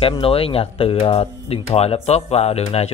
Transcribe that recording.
Kết nối nhạc từ điện thoại, laptop và đường này.